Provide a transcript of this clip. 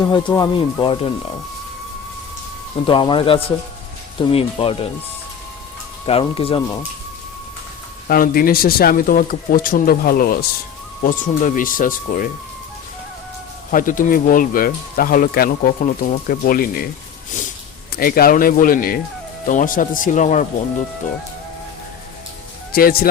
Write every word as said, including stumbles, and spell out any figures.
হয়তো আমি ইম্পর্টেন্ট না, কিন্তু আমার কাছে তুমি ইম্পর্টেন্স। কারণ কি জানো? কারণ দিনের শেষে আমি তোমাকে প্রচণ্ড ভালোবাসি, প্রচণ্ড বিশ্বাস করি। হয়তো তুমি বলবে, তাহলে কেন কখনো তোমাকে বলিনি? এই কারণে বলিনি, তোমার সাথে ছিল আমার বন্ধুত্ব। চেয়েছিলাম।